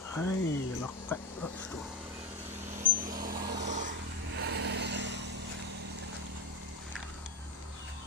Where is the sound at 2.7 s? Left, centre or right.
Centre.